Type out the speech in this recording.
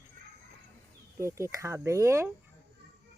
কে কে খাবে?